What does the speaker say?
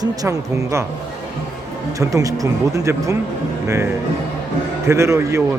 순창 본가 전통식품 모든 제품, 네, 대대로 이어온.